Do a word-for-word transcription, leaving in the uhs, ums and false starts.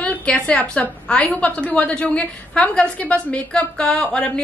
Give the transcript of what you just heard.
कैसे आप सब? I hope आप सभी बहुत अच्छे होंगे। हम गर्ल्स के पास मेकअप का और अपनी।